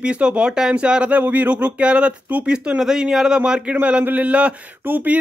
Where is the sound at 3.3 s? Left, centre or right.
Right.